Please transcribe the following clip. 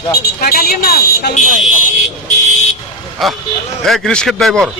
টাকা নিয়ে না কালাম ভাই। এ গ্রিসকেট ড্রাইভার।